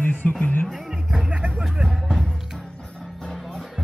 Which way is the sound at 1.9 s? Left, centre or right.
Centre.